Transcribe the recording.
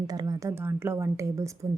తర్వాత దాంట్లో 1 table spoon.